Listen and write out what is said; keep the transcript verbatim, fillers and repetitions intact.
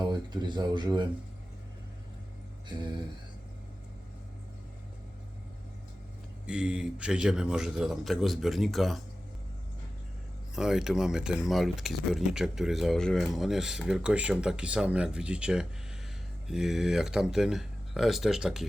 Mały, który założyłem. I przejdziemy może do tamtego zbiornika. No i tu mamy ten malutki zbiorniczek, który założyłem. On jest wielkością taki sam, jak widzicie, jak tamten. To jest też taki.